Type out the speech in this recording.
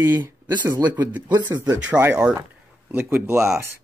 This is liquid. This is the TriArt liquid glass.